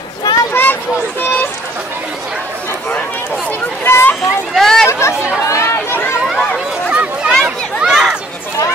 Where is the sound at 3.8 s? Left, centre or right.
Left.